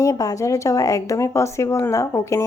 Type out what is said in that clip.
বাজারে যাওয়া একদমই পসিবল না, ওকে নিয়ে।